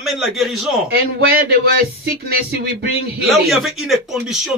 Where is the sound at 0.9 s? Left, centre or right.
Right.